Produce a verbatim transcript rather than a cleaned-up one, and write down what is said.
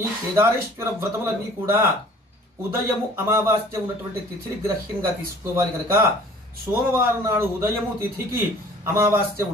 ఈ కేదారేశ్వర వ్రతములన్నీ కూడా ఉదయము అమావాస్య ఉన్నటువంటి తిథిని గ్రహ్యంగా తీసుకోవాలి కనుక సోమవారం నాడు ఉదయము తిథికి అమావాస్య.